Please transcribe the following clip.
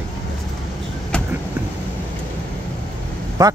Pak.